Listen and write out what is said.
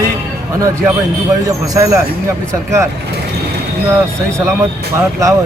અને જે આપણા હિન્દુ ભાઈઓ જે ફસાયેલા, એમની આપણી સરકાર એમને સહી સલામત ભારત લાવે.